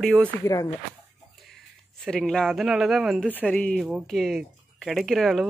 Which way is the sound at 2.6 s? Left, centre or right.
Centre.